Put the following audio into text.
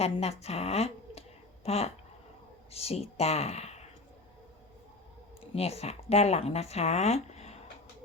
กันนะคะ พระ สีตา เนี่ยค่ะ ด้านหลังนะคะ